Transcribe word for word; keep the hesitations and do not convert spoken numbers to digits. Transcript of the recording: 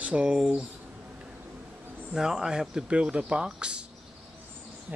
So now I have to build a box.